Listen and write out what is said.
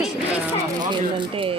మీకు ఏంటంటే.